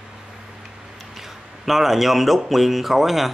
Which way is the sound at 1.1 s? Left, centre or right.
Centre.